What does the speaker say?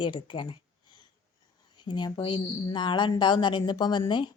എടുക്കുകയാണ്. ഇനി അപ്പോൾ നാളെ ഉണ്ടാവും എന്ന് ഇന്നിപ്പം വന്ന്.